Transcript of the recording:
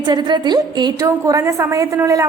ചരിത്രത്തിൽ ഏറ്റവും കുറഞ്ഞ സമയത്തിനുള്ളിൽ.